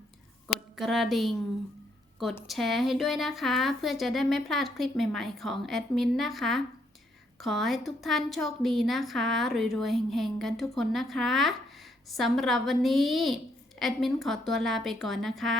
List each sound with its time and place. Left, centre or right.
0.4 s a woman's voice: centre
2.5 s a woman's voice: centre